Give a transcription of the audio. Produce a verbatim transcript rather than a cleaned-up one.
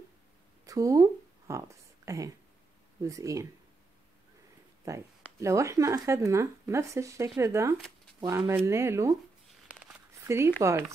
Two halves اهي، جزئين. طيب، لو إحنا اخدنا نفس الشكل ده وعملنا له three parts.